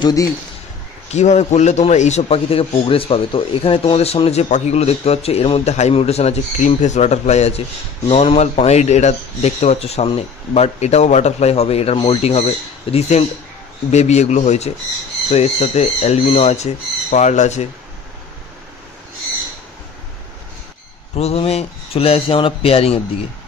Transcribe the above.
যদি কীভাবে করলে তোমরা এইসব পাখি থেকে প্রোগ্রেস পাবে। তো এখানে তোমাদের সামনে যে পাখিগুলো দেখতে পাচ্ছ এর মধ্যে হাই মিউটেশন আছে, cream face butterfly আছে, নর্মাল পাইড এটা দেখতে পাচ্ছ সামনে, বাট এটাও বাটারফ্লাই হবে, এটার মোল্টিং হবে, রিসেন্ট বেবি এগুলো হয়েছে। তো এর সাথে অ্যালবিনো আছে, পার্ল আছে। প্রথমে চলে আসি আমরা পেয়ারিংয়ের দিকে।